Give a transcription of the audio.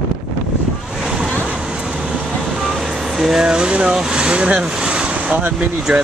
Yeah, we're gonna all have mini dreadlocks.